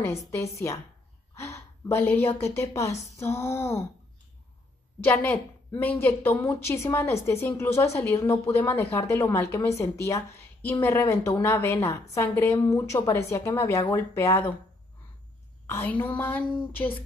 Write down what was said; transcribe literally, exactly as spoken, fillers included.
Anestesia. Valeria, ¿qué te pasó? Janet, me inyectó muchísima anestesia, incluso al salir no pude manejar de lo mal que me sentía y me reventó una vena. Sangré mucho, parecía que me había golpeado. Ay, no manches.